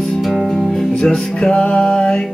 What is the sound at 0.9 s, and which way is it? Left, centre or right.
Music, left.